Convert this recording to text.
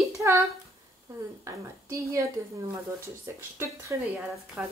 Vita. Das sind einmal die hier, da sind nochmal solche 6 Stück drin. Ja, das gerade.